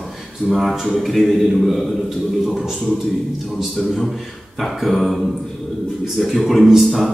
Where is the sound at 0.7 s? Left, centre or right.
Centre.